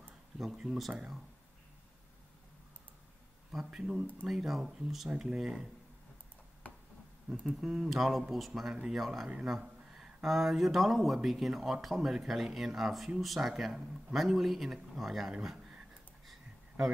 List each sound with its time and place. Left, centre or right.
0.4 s speech: centre
3.5 s speech: centre
6.6 s a sound: left
7.3 s speech: centre